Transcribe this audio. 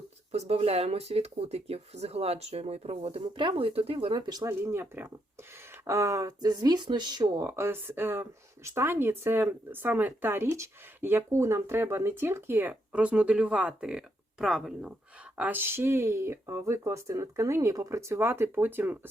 Позбавляємось від кутиків, згладжуємо і проводимо прямо, і туди вона пішла лінія прямо. Звісно, що штані — це саме та річ, яку нам треба не тільки розмоделювати правильно, а ще й викласти на тканині і попрацювати потім.